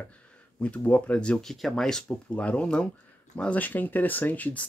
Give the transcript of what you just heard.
muito boa para dizer o que que é mais popular ou não, mas acho que é interessante.